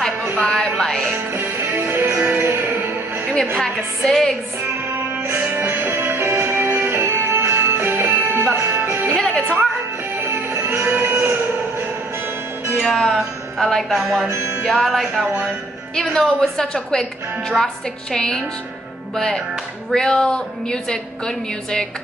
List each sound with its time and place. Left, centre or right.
0.4 s music: centre
1.9 s music: right
3.5 s a woman's voice: centre
5.2 s music: right
9.1 s music: centre
10.5 s music: right
12.8 s a woman's voice: centre
13.9 s music: centre
14.3 s music: right
14.6 s music: centre
15.2 s a woman's voice: right
15.9 s a woman's voice: centre